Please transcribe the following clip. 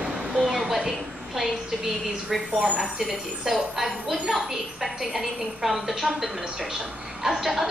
For what it claims to be these reform activities. So I would not be expecting anything from the Trump administration. As to other